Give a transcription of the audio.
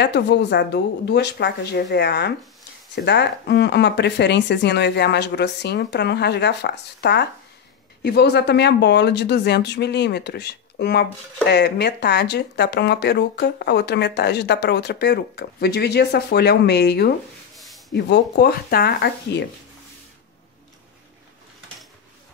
Eu vou usar duas placas de EVA. Você dá uma preferenciazinha no EVA mais grossinho pra não rasgar fácil, tá? E vou usar também a bola de 200 milímetros. Metade dá pra uma peruca, a outra metade dá pra outra peruca. Vou dividir essa folha ao meio e vou cortar aqui.